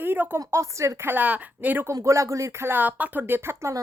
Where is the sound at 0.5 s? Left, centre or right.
Right.